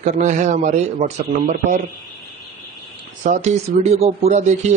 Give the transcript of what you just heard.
करना है हमारे व्हाट्सएप नंबर पर। साथ ही इस वीडियो को पूरा देखिए।